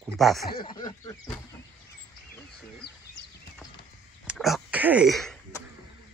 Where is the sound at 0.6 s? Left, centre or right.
Centre.